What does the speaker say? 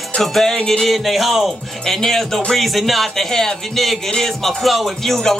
Could bang it in they home. And there's no reason not to have it, nigga. This my flow. If you don't